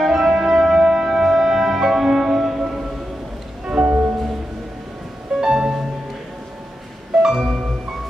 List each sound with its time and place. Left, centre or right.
0.0 s music: centre
3.8 s music: right
5.4 s music: centre
7.2 s music: centre